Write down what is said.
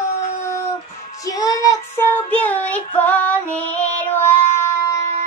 You look so beautiful in white.